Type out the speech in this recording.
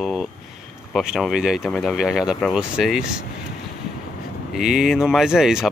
Vou postar um vídeo aí também da viajada pra vocês. E no mais é isso,